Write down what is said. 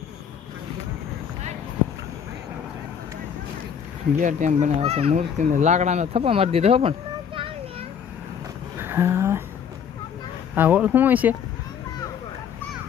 Gate એમ બનાવે છે, મૂર્તિને લાકડાનો થપ્પા મારી દીધો પણ. હા, આ હોલ શું છે?